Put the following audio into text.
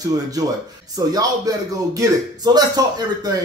To enjoy. So y'all better go get it. So let's talk everything.